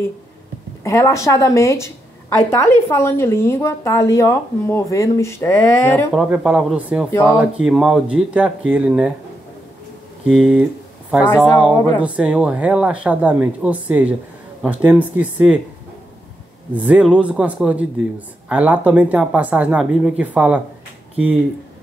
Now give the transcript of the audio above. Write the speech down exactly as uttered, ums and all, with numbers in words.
Relaxadamente. Aí tá ali falando em língua, tá ali, ó, movendo mistério. E a própria palavra do Senhor fala E, ó, que maldito é aquele, né? Que faz, a, faz a obra, obra do Senhor relaxadamente. Ou seja, nós temos que ser zeloso com as coisas de Deus. Aí lá também tem uma passagem na Bíblia que fala que